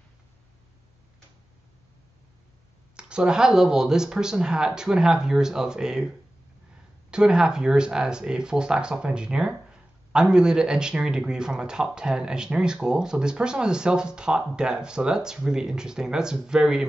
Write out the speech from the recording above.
So at a high level, this person had 2.5 years as a full stack software engineer, unrelated engineering degree from a top 10 engineering school. So this person was a self-taught dev. So that's really interesting. That's very